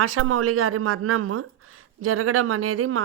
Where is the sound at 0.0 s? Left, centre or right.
Right.